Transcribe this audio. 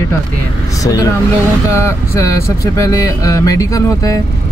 आते हैं। उधर हम लोगों का सबसे पहले मेडिकल होता है।